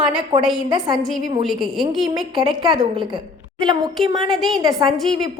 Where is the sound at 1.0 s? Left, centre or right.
Centre.